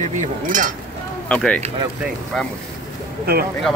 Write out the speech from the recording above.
Mijo, una. Ok. Para usted, vamos. Venga.